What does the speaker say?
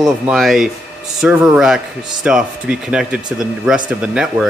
Of my server rack stuff to be connected to the rest of the network.